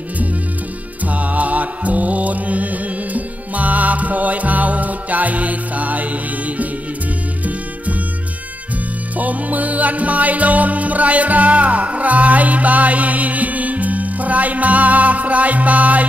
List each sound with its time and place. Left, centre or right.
1.0 s music: right
9.2 s music: right